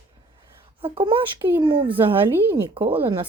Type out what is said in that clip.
А комашки йому взагалі ніколи на